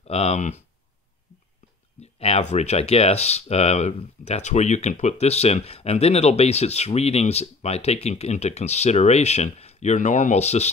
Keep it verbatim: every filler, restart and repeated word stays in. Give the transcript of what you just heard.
um, average, I guess. Uh, that's where you can put this in. And then it'll base its readings by taking into consideration your normal system.